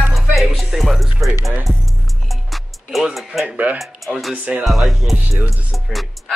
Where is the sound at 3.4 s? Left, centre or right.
Right.